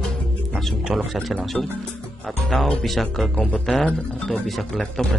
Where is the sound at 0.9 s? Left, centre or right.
Right.